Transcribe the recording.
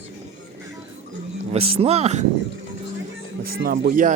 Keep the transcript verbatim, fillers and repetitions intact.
Весна. Весна буяє.